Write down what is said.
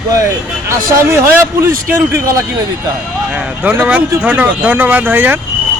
আসামি হয়ে পুলিশকে রুটি কলা কিনে দিতে হয়। হ্যাঁ, ধন্যবাদ। কোন যুক্তির কথা? ধন্যবাদ ভাইজান।